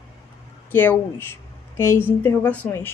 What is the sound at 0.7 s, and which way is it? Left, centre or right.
A woman's voice, centre.